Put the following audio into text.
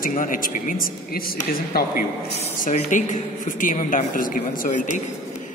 On HP means it is in top view. So I'll take 50 mm diameter is given, so I'll take